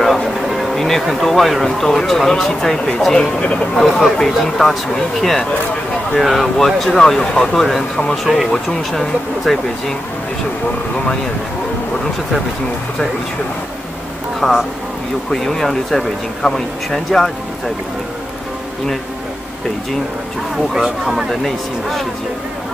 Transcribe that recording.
因为很多外国人都长期在北京，都和北京打成一片。我知道有好多人，他们说我终身在北京，就是我罗马尼亚人，我终身在北京，我不再回去了。他就会永远留在北京，他们全家就留在北京，因为北京就符合他们的内心的世界。